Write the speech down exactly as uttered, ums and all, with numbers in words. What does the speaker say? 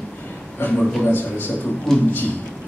Merupakan salah satu kunci.